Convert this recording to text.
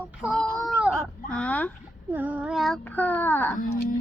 พ่อ ฮะ หนูรักพ่อ อืม